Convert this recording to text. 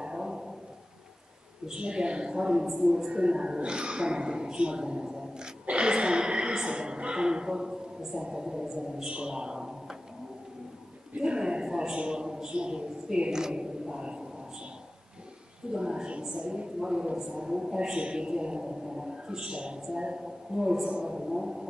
És megjelent 38 önálló tematikus nagylemeze. Pusztán 20 éven tanított a Szentendrei Zeneiskolában. Könnyen felsorolni is nehéz példa nélküli pályafutását. Tudomásom szerint Magyarországon elsőként jelentette meg Kiss Ferenccel 8 albumot.